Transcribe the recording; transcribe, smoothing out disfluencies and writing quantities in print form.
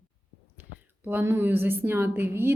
Планую засняти відео.